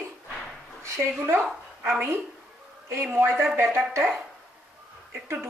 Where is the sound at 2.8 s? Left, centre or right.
Right.